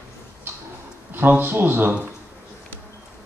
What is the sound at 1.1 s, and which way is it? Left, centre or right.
Speech, right.